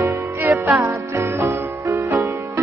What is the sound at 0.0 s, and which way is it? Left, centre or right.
Music, right.